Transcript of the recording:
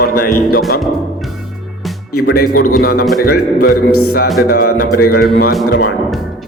നോക്കാം. ഇവിടെ കൊടുക്കുന്ന നമ്പറുകൾ വെറും സാധ്യത നമ്പറുകൾ മാത്രമാണ്.